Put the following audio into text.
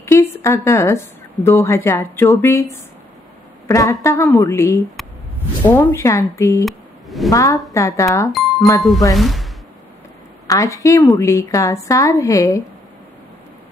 21 अगस्त 2024 प्रातः मुरली। ओम शांति। बाप दादा मधुबन। आज की मुरली का सार है।